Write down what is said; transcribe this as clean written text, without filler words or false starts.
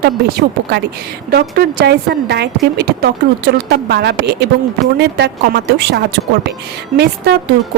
বেশি উপকারী। Doctor জাইসান night cream, এটি ত্বকের উজ্জ্বলতা বাড়াবে এবং ব্রণের দাগ কমাতেও সাহায্য করবে। মেস্তা দূর।